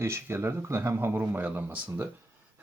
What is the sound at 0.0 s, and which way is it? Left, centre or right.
Speech, right.